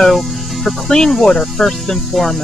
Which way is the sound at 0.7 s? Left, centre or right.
Centre.